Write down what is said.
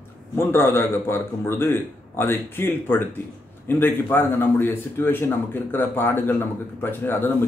மூன்றாவதாக பார்க்கும் பொழுது அதை கீழ்ப்படுத்தி. இன்றைக்கு பாருங்க, நம்முடைய சுச்சுவேஷன், நமக்கு இருக்கிற பாடுகள், நமக்கு இருக்கிற பிரச்சனை, அதை நம்ம